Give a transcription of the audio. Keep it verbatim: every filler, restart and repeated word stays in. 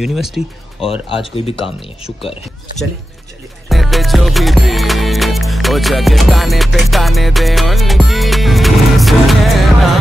University और आज कोई भी काम नहीं है, शुक्र है। चले चले। दे जो भी ओ जगे ताने पे ताने दे उनकी सुने।